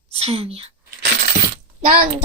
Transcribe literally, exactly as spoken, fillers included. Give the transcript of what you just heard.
사람이야. 난.